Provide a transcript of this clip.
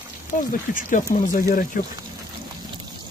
Fazla küçük yapmanıza gerek yok.